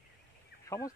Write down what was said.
সমস্ত।